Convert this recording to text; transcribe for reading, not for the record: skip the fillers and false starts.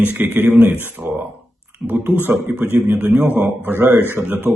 Керівництво. Бутусов і подібні до нього вважають, що для того,